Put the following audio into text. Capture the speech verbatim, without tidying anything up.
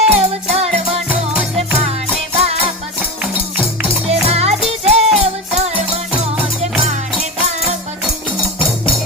દેવ સર્વનો છે માને બાપ તું, દેવાદિ દેવ સર્વનો છે માને બાપ તું.